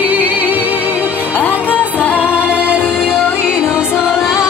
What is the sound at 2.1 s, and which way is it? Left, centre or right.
Music, right.